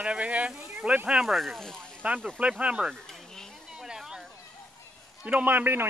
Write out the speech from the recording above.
Over here. Flip hamburgers. Time to flip hamburgers. Whatever. You don't mind being on